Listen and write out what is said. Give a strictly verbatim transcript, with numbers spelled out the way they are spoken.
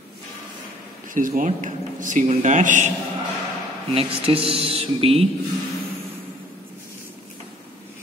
This is what C one dash. Next is B.